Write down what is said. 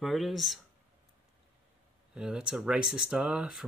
Motors. That's a Racerstar from